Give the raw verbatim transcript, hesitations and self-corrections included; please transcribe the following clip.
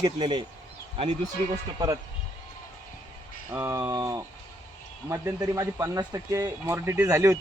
घेतलेले. आणि दुसरी गोष्ट परत अं, मध्यंतरी माझी पन्नास टक्के मॉर्टिलिटी झाली होती.